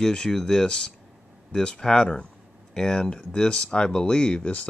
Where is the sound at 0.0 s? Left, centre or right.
Centre.